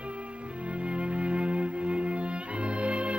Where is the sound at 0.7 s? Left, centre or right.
Right.